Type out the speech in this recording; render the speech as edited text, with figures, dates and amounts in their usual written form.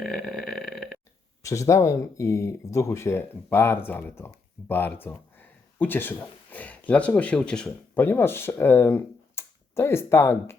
Przeczytałem i w duchu się bardzo, ale to bardzo ucieszyłem. Dlaczego się ucieszyłem? Ponieważ to jest ta